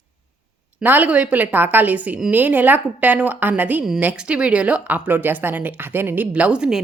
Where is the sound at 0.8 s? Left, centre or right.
Centre.